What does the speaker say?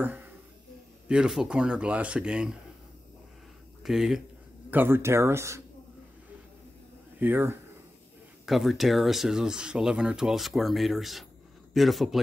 Beautiful corner glass again. Okay, covered terrace here. Covered terrace is 11 or 12 square meters. Beautiful place.